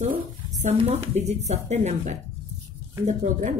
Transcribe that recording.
So sum of digits of the number. இந்த program.